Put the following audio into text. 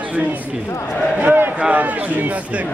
Kaczyński. Kaczyński.